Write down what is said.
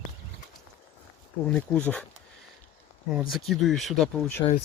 Повний кузов. От, закидую сюди, виходить.